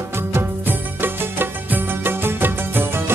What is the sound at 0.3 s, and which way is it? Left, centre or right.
Music, right.